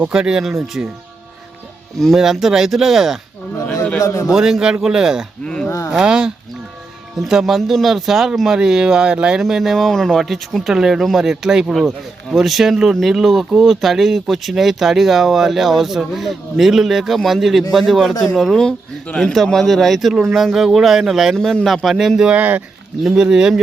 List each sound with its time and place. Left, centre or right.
0.1 s speech: centre
2.0 s speech: centre
4.0 s a man's voice: left
4.3 s speech: centre
9.4 s speech: centre
21.3 s speech: centre
22.4 s speech: right
23.0 s speech: centre